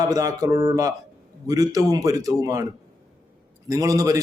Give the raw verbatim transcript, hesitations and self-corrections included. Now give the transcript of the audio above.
മാതാപിതാക്കളോടുള്ള ഗുരുത്വവും പൊരുത്തവുമാണ്. നിങ്ങളൊന്ന് പരി